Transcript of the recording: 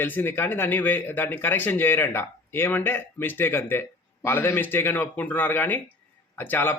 తెలిసింది. కానీ దాన్ని కరెక్షన్ చేయరంట. ఏమంటే మిస్టేక్ అంతే, వాళ్ళదే మిస్టేక్ అని ఒప్పుకుంటున్నారు. కానీ అది చాలా.